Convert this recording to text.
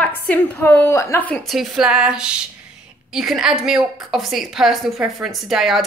Quite simple, nothing too flash. You can add milk, obviously it's personal preference today. I